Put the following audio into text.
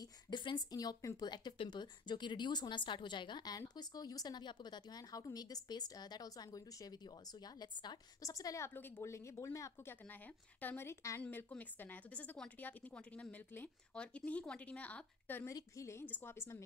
Difference in your pimple, active pimple, जो कि reduce होना स्टार्ट हो जाएगा। एंड आपको इसको यूज़ करना भी आपको बताती हूँ and how to make this paste, that also I am going to share with you all. So yeah, let's start. तो सबसे पहले आप लोग एक बोल लेंगे। बोल में आपको क्या करना है, turmeric and milk को मिक्स करना है। तो this is the quantity, आप इतनी क्वांटिटी में मिल्क लें और इतनी ही क्वांटिटी में आप टर्मरिक भी लें जिसको आप इसमें।